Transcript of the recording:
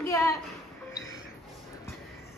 गया है।